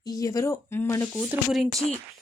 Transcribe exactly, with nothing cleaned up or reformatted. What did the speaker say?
ఎవరో మన కూతురు గురించి.